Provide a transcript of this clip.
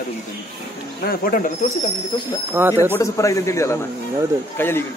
ನಾನು ಫೋಟೋ ಉಂಟಲ್ಲ, ತೋರಿಸಿಲ್ಲ ತೋರಿಸಿಲ್ಲ. ಫೋಟೋ ಸೂಪರ್ ಆಗಿದೆ ಅಂತ ಹೇಳಿದಲ್ಲ ನಾನು. ಹೌದು. ಕೈಯಲ್ಲಿ.